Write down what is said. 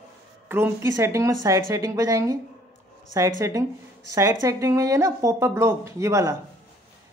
Chrome की setting में site setting पे जाएंगे। साइट सेटिंग में ये ना पॉपअप ब्लॉक, ये वाला।